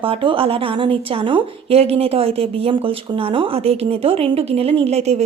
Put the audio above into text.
పాటు అలా నాననిచ్చాను. ఏ గిన్నెతో అయితే బియ్యం కొలుచుకున్నానో అదే గిన్నెతో 2 గిన్నెల నీళ్ళైతే.